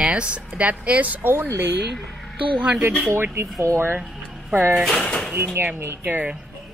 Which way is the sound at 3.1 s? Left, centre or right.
Right.